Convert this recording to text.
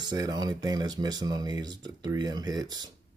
Say the only thing that's missing on these is the 3M hits.